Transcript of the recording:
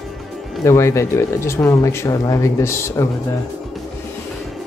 The way they do it. I just want to make sure I'm having this over the.